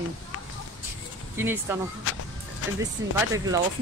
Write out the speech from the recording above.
Dini ist da noch ein bisschen weiter gelaufen.